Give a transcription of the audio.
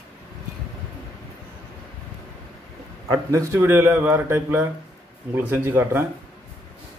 Next வீடியோவில் வேறு டைப்பில் உங்களுக்கு செஞ்சு காட்டுறேன்.